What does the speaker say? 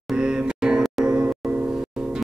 de moro.